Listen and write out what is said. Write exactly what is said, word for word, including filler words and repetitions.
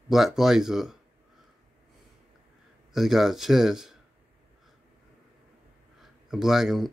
Black visor. And got a chest. And black and